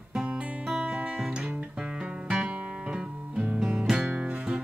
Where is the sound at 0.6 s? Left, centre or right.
Centre.